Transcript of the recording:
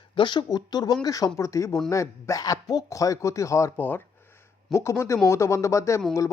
দর্শক, উত্তরবঙ্গে সম্প্রতি বন্যায় ব্যাপক ক্ষয়ক্ষতি হওয়ার পর মুখ্যমন্ত্রী মমতা বন্দ্যোপাধ্যায় মঙ্গলবার